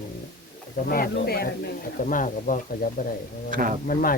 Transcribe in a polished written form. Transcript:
อาตมาก็บ่ขยับบ่ได้เพราะว่า ครับ มันมา